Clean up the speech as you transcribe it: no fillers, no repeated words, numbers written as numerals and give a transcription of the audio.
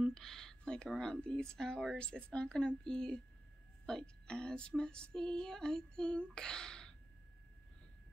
Like around these hours, it's not gonna be like as messy, I think.